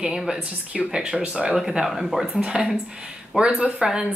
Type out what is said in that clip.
Game, but it's just cute pictures, so I look at that when I'm bored sometimes. Words with Friends.